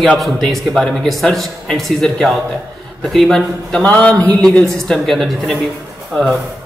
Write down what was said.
आप सुनते हैं इसके बारे में कि search and scissor क्या होता है। तकरीबन तमाम ही लीगल सिस्टम के अंदर जितने भी